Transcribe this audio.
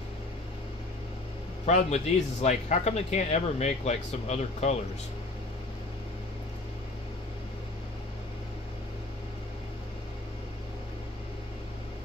Problem with these is, like, how come they can't ever make, like, some other colors?